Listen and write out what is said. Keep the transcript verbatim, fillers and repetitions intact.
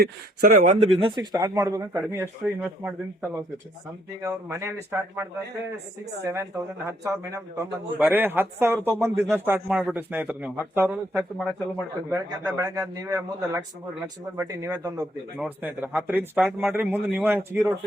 Sir, ಒಂದ್ business start ಮಾಡ್ಬೇಕಂದ್ರೆ ಕಡಿಮೆ ಎಷ್ಟು ಇನ್ವೆಸ್ಟ್ ಮಾಡಿದಿಂದ ಚಾಲೂ ಆಗ್ತೈತಿ? ಸಮಥಿಂಗ್ ಅವ್ರ ಮನೆಯಲ್ಲಿ ಸ್ಟಾರ್ಟ್ ಮಾಡ್ತಾರೆ six seven thousand, ಹತ್ತು ಸಾವಿರ ಮಿನಿಮಮ್ ತೊಗೊಂಬಂದ್. ಬರೇ ಹತ್ ಸಾವಿರ ತೊಗೊಂಬಂದ್ ಬಿಸ್ನೆಸ್ ಸ್ಟಾರ್ಟ್ ಮಾಡ್ಬಿಟ್ರಿ ಸ್ನೇಹಿತರು. ನೀವು ಹತ್ ಸಾವಿರ ಸೆಟ್ ಮಾಡಕ್ ಚಾಲೂ ಮಾಡ್ತೀರಿ. ಬೆಳಗ್ಗೆಂದ ಬೆಳಗ್ಗೆ ನೀವೇ ಮುಂದೆ ಲಕ್ಷ ಲಕ್ಷ ರೂಪಾಯಿ ಬಟ್ಟಿ ನೀವೇ ತಂದು ಹೋಗ್ತೀವಿ. ನೋಡ್ ಸ್ನೇಹಿತರೆ, ಹತ್ತರಿಂದ ಸ್ಟಾರ್ಟ್ ಮಾಡ್ರಿ, ಮುಂದೆ ನೀವೇ ಹೆಚ್ಚಿಗೆ.